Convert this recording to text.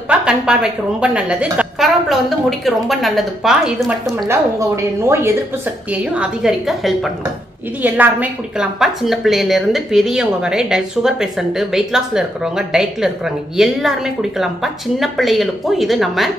கண் பார்வைக்கு ரொம்ப நல்லது. கருவேப்பிலை வந்து முடிக்கு ரொம்ப நல்லதுப்பா. இது மட்டுமல்ல, உங்களுடைய நோய் எதிர்ப்பு சக்தியையும் அதிகரிக்க ஹெல்ப் பண்ணும். இது எல்லாருமே குடிக்கலாம்ப்பா. சின்ன பிள்ளையில இருந்து பெரியவங்க வரை, sugar patient, wait லாஸ்ல இருக்கிறவங்க, டயட்ல இருக்கிறவங்க எல்லாருமே குடிக்கலாம்ப்பா. சின்ன பிள்ளைகளுக்கும் இது நம்ம